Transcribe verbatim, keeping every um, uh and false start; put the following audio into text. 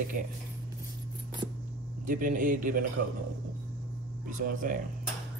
Dip it in the egg, dip it in the coconut. You see what I'm saying?